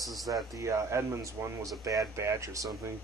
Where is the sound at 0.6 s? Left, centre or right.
Right.